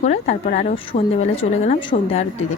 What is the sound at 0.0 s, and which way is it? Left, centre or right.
Speech, left.